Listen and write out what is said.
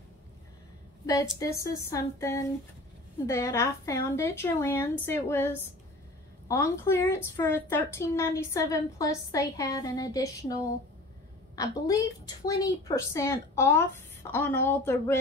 But this is something that I found at Joann's. It was on clearance for $13.97, plus they had an additional, I believe, 20% off on all the